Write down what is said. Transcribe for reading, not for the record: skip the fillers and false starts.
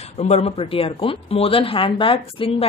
ரொம்ப ரொம்ப ப்ரிட்டியாக இருக்கும். More than handbag, sling.